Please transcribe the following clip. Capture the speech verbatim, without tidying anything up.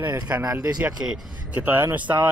En el canal decía que, que todavía no estaba.